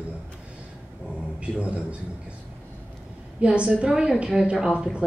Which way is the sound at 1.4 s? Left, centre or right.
Centre.